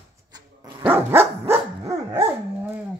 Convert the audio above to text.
(no speech)